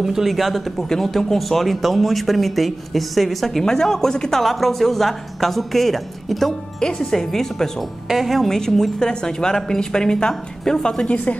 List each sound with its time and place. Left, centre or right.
0.0 s a woman's voice: centre
8.1 s speech: centre
8.5 s a woman's voice: centre